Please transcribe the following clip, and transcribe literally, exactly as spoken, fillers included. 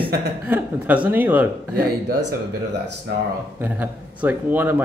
Doesn't he look? Yeah, he does have a bit of that snarl. Yeah, it's like one of my